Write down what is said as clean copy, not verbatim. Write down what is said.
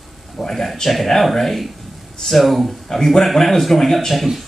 Well, I gotta check it out, right? So, I mean, when I was growing up, checking